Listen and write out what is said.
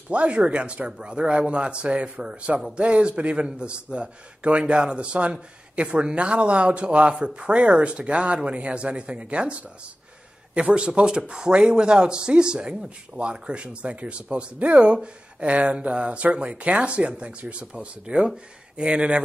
Displeasure against our brother, I will not say for several days, but even the going down of the sun, if we're not allowed to offer prayers to God when he has anything against us, if we're supposed to pray without ceasing, which a lot of Christians think you're supposed to do, and certainly Cassian thinks you're supposed to do, and in every